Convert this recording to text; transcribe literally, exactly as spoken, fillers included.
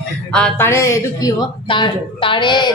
তাৰে এইটো কি হ'ব? তাৰ তাৰে।